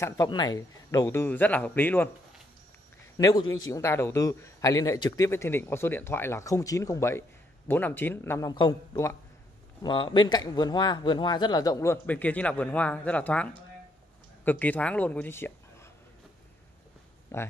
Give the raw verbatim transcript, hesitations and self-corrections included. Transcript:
Sản phẩm này đầu tư rất là hợp lý luôn. Nếu cô chú anh chị chúng ta đầu tư, hãy liên hệ trực tiếp với Thiên Định qua số điện thoại là không chín không bảy bốn năm chín năm năm không, đúng không ạ? Mà bên cạnh vườn hoa, vườn hoa rất là rộng luôn, bên kia chính là vườn hoa rất là thoáng, cực kỳ thoáng luôn cô chú anh chị ạ. Đây.